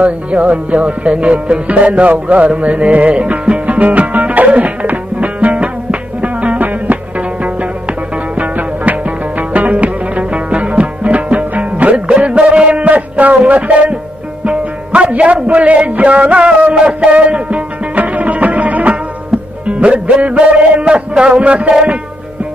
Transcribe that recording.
Can can sen yetim sen avgar meni. Bir dilberi mestanasen, acab gülü cananasen. Bir dilberi mestanasen.